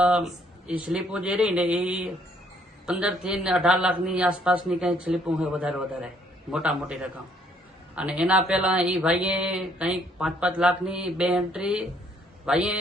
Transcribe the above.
એ સ્લીપો જે રહી ને એ 15થી 18 લાખની આસપાસની કંઈક સ્લીપો હોય, વધારે વધારે મોટા મોટી રકમ. અને એના પહેલા એ ભાઈએ કંઈક 5-5 લાખની બે એન્ટ્રી ભાઈએ.